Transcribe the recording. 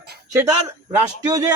সেটার রাষ্ট্রীয় যে।